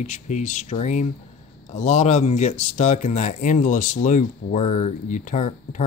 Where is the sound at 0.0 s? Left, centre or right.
Left.